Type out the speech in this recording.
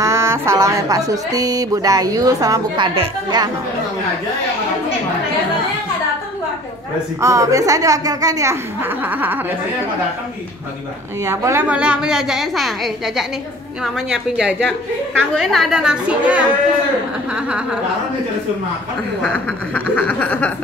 Salamnya Pak Susti, Bu Dayu, sama Bu Kadek ya. Biasanya nggak datang diwakilkan. Oh, biasanya diwakilkan ya. Biasanya nggak datang dibagi-bagi. Iya, boleh boleh ambil jajaknya sayang. Jajak nih. Ini mama nyiapin jajak. Kanggoin ada nasinya. Sekarang dia cari suruh makan.